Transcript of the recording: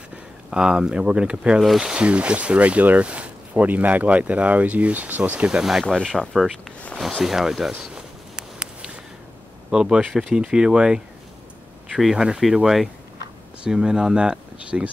And we're going to compare those to just the regular 40 Maglite that I always use. So let's give that Maglite a shot first, and we'll see how it does. Little bush 15 feet away, tree 100 feet away. Zoom in on that so you can